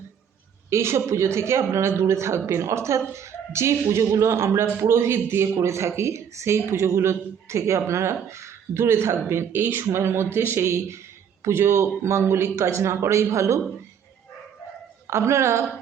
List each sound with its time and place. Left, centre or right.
0.7 s speech: right
15.0 s a woman's voice: right